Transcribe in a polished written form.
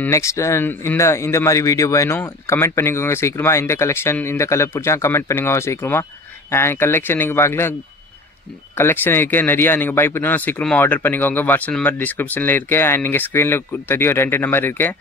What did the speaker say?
Next இந்த மாதிரி video வேணும், கமெண்ட் பண்ணிக்கோங்க சீக்கிரமாக. இந்த கலெக்ஷன் இந்த கலர் பிடிச்சா கமெண்ட் பண்ணிக்கோங்க சீக்கிரமாக. அண்ட் கலெக்ஷன் நீங்கள் பார்க்கல, கலெக்ஷன் இருக்குது நிறையா. நீங்கள் பை பண்ணணும், சீக்கிரமாக ஆர்டர் பண்ணிக்கோங்க. வாட்ஸ்அப் நம்பர் டிஸ்கிரிப்ஷனில் இருக்குது. அண்ட் நீங்கள் ஸ்க்ரீனில் தெரியும் ரெண்டு நம்பர் இருக்குது.